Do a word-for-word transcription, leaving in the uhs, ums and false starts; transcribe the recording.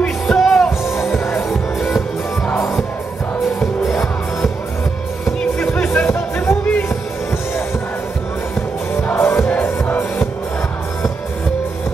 Mówisz co? Nic nie słyszę, co ty mówisz?